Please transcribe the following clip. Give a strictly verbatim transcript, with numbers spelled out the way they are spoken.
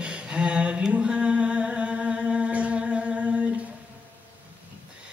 Have you heard?